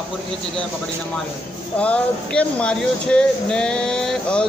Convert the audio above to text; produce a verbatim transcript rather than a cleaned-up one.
એ જગ્યાએ પકડીને માર્યો. અ, કેમ માર્યો છે ને અ,